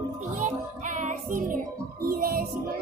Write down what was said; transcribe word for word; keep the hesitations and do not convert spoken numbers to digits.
Pie así, mira, y le decimos.